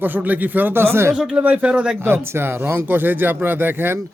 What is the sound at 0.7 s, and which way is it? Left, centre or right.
Speech, right.